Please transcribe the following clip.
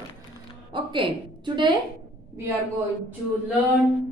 Okay, today we are going to learn